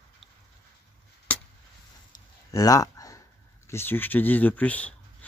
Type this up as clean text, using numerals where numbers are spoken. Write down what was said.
Là, qu'est-ce que tu veux que je te dise de plus?